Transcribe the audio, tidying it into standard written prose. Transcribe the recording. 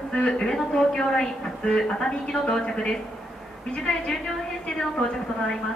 普通上野東京ライン普通熱海行きの到着です。短い順両編成での到着となります。